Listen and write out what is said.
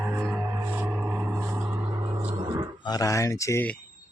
આ રાયણ છે.